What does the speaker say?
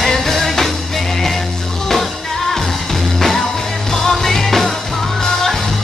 Whether you mental or not, now we're falling apart.